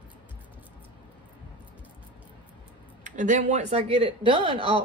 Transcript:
And then once I get it done, I'll